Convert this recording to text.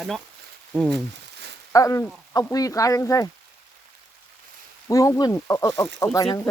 เนาะ เอาปุ๋ยกายังใส่ ปุ๋ยของเพิ่น เอากายังใส